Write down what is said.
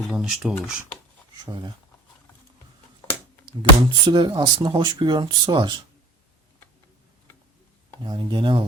Kullanışlı olur. Şöyle. Görüntüsü de aslında hoş bir görüntüsü var. Yani genel